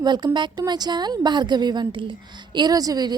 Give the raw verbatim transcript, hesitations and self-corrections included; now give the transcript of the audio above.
Welcome back to my channel Bhargavi Vantillu. ఈరోజు video.